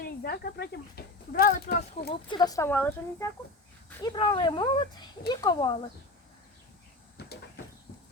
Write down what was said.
Железяка, потім брали плоскогубці, доставали железяку і брали молот і ковали.